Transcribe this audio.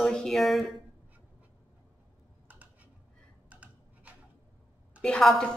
So here we have the